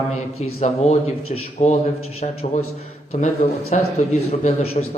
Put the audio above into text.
Якихось заводів, чи школи, чи ще чогось, то ми би оце тоді зробили щось.